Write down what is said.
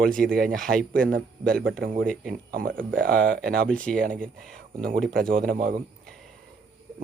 ചെയ്ത് കഴിഞ്ഞാൽ ഹൈപ്പ് എന്ന ബെൽ ബട്ടണും കൂടി എനാബിൾ ചെയ്യുകയാണെങ്കിൽ ഒന്നും കൂടി പ്രചോദനമാകും.